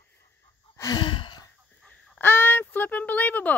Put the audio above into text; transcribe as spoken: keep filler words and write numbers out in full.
Unflippin' believable.